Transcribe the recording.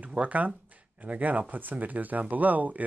To work on. And again, I'll put some videos down below.